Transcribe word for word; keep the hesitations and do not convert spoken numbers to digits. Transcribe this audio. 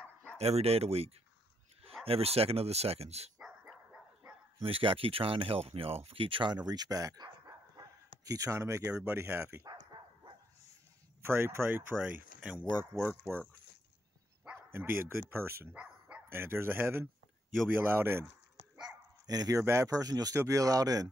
Every day of the week. Every second of the seconds. And we just gotta keep trying to help them, y'all. Keep trying to reach back. Keep trying to make everybody happy. Pray, pray, pray, and work, work, work. And be a good person. And if there's a heaven, you'll be allowed in. And if you're a bad person, you'll still be allowed in.